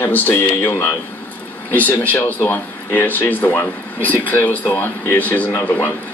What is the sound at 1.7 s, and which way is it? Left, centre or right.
Speech, left.